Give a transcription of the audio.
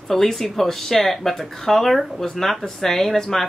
Felicie Pochette, but the color was not the same as my